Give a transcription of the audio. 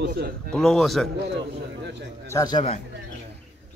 Qutlug' bo'lsin. Charchamang.